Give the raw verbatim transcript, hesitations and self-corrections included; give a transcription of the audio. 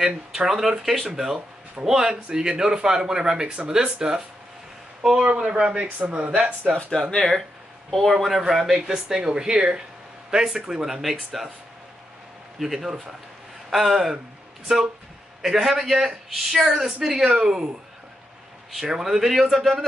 And turn on the notification bell, for one, so you get notified of whenever I make some of this stuff, or whenever I make some of that stuff down there, or whenever I make this thing over here. Basically, when I make stuff, you'll get notified. Um, so, if you haven't yet, share this video! Share one of the videos I've done in the